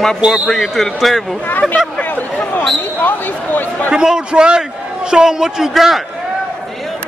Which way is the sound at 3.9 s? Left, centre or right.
Centre.